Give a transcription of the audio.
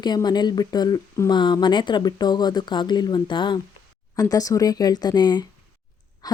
ಮನೇಲಿ ಬಿಟ್ಟು ಮನೆ ಹತ್ರ ಬಿಟ್ಟು ಹೋಗೋದಕ್ಕಾಗಲಿಲ್ವಂತ ಅಂತ ಸೂರ್ಯ ಕೇಳ್ತಾನೆ.